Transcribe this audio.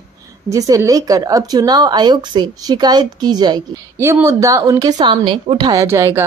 जिसे लेकर अब चुनाव आयोग से शिकायत की जाएगी। ये मुद्दा उनके सामने उठाया जाएगा।